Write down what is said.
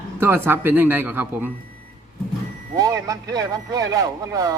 โทรศัพท์เป็นยังไงก่อนครับผม โอ้ย มันเพ่ มันเพ่แล้ว มัน